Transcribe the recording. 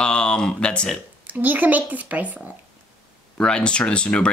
That's it. You can make this bracelet. Ryden's turning this into a bracelet.